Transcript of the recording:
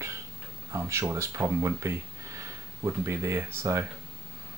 I'm sure this problem wouldn't be there. So.